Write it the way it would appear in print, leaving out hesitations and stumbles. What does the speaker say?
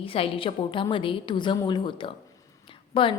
सायलीच्या पोटामध्ये तुझं मूल होतं, पण.